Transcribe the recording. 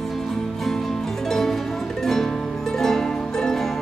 (no speech)